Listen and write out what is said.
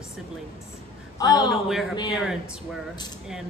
Siblings. So I don't know where her parents were, and